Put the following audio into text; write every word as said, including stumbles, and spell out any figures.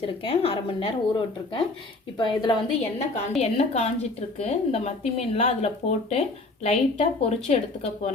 வச்சுருக்கேன். அரை மணி நேரம் ஊற விட்டுருக்கேன். இப்போ இதில் வந்து எண்ணெய் காஞ்சி எண்ணெய் காஞ்சிட்ருக்கு. இந்த மத்தி மீன்லாம் அதில் போட்டு லைட்டாக பொரித்து எடுத்துக்க போகிறேன்.